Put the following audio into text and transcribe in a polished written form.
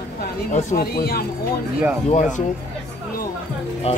A soup with yam only. Yam, you want soup? No.